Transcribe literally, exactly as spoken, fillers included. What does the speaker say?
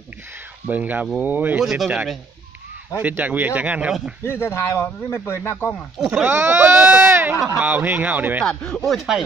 เบิ่งครับโอ้ยเสร็จจากเสร็จจากเวียกจากงานครับ พี่จะถ่ายบอกพี่ไม่เปิดหน้ากล้องอ่ะ เฮ้ยบ่าวเฮงเงาดิไหม โอ้ใช่